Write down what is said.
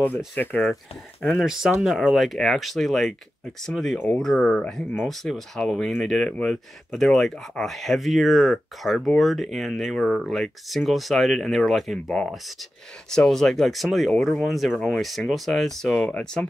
Little bit thicker. And then there's some that are like actually like some of the older, I think mostly it was Halloween they did it with, but they were like a heavier cardboard and they were like single-sided and they were like embossed. So it was like some of the older ones, they were only single-sided. So at some